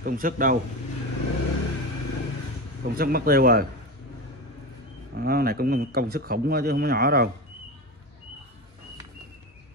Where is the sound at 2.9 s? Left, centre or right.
Right.